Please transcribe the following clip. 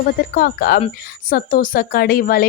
வழங்குவதற்காக சத்தோச கடை.